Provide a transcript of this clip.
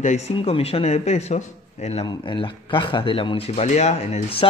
35 millones de pesos en las cajas de la municipalidad, en el